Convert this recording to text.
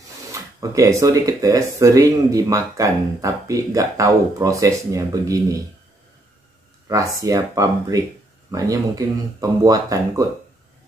Okey, so dia kata sering dimakan tapi gak tahu prosesnya begini. Rahsia pabrik. Maknanya mungkin pembuatan kot.